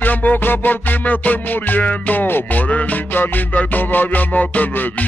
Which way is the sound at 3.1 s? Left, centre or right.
Left.